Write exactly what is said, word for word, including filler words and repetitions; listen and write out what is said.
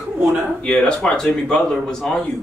Come on now. Yeah, that's why Jimmy Butler was on you.